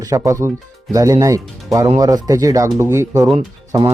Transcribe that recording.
वर्षापासून झाले नाही. वारंवार रस्त्याची डागडुगी करून.